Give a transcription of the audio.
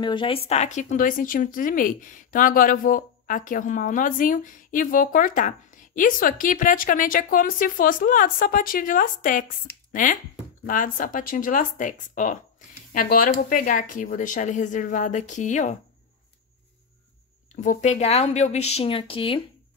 Meu já está aqui com 2,5 centímetros. Então, agora eu vou aqui arrumar o nozinho e vou cortar. Isso aqui praticamente é como se fosse lá do sapatinho de lastex, né? Lá do sapatinho de lastex, ó. Agora eu vou pegar aqui, vou deixar ele reservado aqui, ó. Vou pegar o meu bichinho aqui.